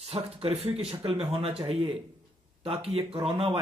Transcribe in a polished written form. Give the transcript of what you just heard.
सख्त कर्फ्यू की शक्ल में होना चाहिए, ताकि ये कोरोना।